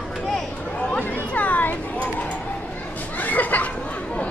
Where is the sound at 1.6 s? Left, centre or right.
Left.